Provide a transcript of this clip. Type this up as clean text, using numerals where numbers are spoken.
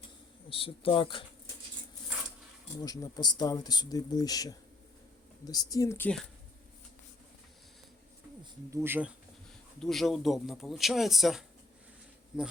Ось так. Можна поставити сюди ближче до стінки. Дуже, дуже удобно виходить.